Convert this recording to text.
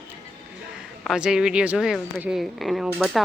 Ajay video જોયે પછી એને હું બતાવું.